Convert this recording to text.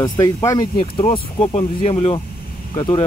Стоит памятник, трос вкопан в землю, который